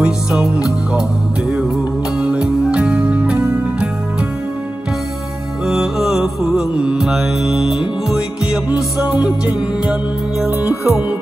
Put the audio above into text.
Sông còn điêu linh. Ở phương này vui kiếp sống trinh nhân nhưng không.